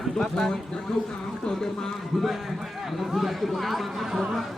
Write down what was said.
นพรยัดเข้ากลางเปิดเกมมาคูแบร์แล้วคูแบร์เก็บบอลได้มาครับของว่า